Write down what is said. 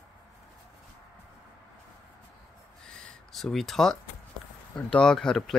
So we taught our dog how to play.